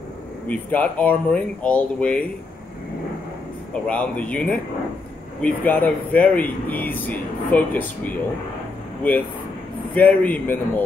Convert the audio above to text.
We've got armoring all the way around the unit. We've got a very easy focus wheel with very minimal